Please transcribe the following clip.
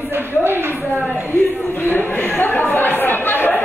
За Джо, и за.